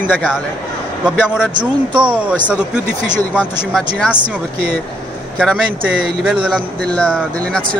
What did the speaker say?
Sindacale. Lo abbiamo raggiunto, è stato più difficile di quanto ci immaginassimo perché chiaramente il livello delle nazioni.